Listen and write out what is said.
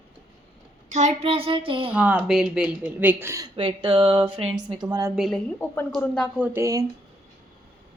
Third pressure ते. हां, bell, bell, bell. Wait wait friends, मी तुम्हाला बेलही ओपन करून दाखवते.